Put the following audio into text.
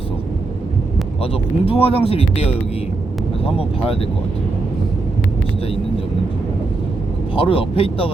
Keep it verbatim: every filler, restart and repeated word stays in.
맞아, 공중 화장실 있대요, 여기. 그래서 한번 봐야 될 것 같아요. 진짜 있는지 없는지. 그 바로 옆에 있다가.